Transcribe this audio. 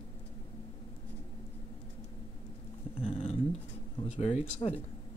And I was very excited.